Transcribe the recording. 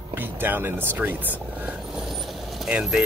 beat down in the streets. And they